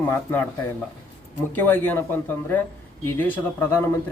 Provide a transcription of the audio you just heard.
ಮಾತನಾಡ್ತಾ ಇಲ್ಲ. ಮುಖ್ಯವಾಗಿ ಏನಪ್ಪ ಅಂತಂದರೆ, ಈ ದೇಶದ ಪ್ರಧಾನಮಂತ್ರಿ.